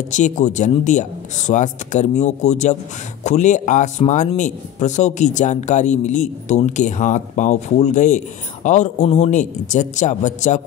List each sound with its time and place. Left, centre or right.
0.1 s a man's voice: left